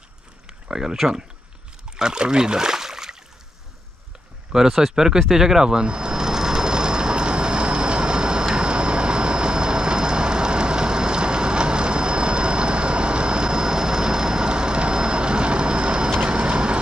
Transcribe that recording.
Vai, garotinho. Vai pra vida. Agora eu só espero que eu esteja gravando.